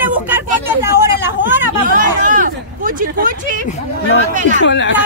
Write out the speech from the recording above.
Buscar cuándo es la hora, las horas, papá. Cuchi, cuchi. Me va a pegar.